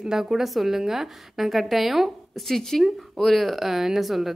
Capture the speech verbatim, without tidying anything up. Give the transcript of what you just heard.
இருந்தால் கூட சொல்லுங்கள். நான் கட்டாயம் ஸ்டிச்சிங் ஒரு என்ன சொல்கிறது.